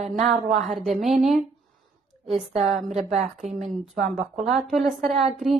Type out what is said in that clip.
ناڕوا هەردەمێنێ. ئێستا مرەباکەی من جوان بە کوڵ هاتووە لەسەر ئاگری.